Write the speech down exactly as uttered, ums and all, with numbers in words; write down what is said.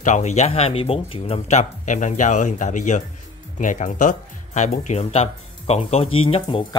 Tròn thì giá hai mươi bốn triệu năm trăm, em đang giao ở hiện tại bây giờ ngày cận Tết hai mươi bốn triệu năm trăm. Còn có duy nhất một cặp.